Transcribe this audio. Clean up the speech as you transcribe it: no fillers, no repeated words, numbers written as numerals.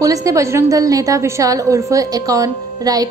Police ने बजरंग दल नेता विशाल उर्फ एकॉन राय।